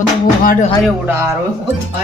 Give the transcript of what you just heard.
वो हरे उड़ा रहो।